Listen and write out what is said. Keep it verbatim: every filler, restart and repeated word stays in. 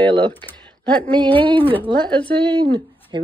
Look, let me in, let us in. Here.